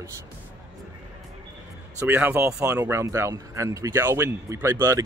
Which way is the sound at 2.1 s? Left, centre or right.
Centre.